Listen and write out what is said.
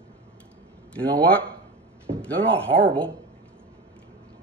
You know what? They're not horrible.